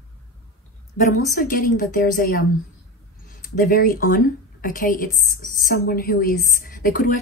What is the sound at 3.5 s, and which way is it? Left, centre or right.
A woman's voice, left.